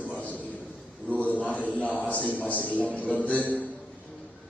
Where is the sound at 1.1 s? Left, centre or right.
Left.